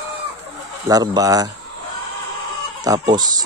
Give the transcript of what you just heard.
Larva. Tapos